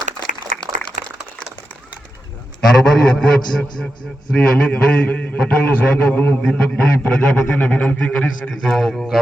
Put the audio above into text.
કારોબારી અધ્યક્ષ શ્રી અમિતભાઈ પટેલનું સ્વાગત હું દીપકભાઈ પ્રજાપતિને વિનંતી કરીશ કે તેઓ.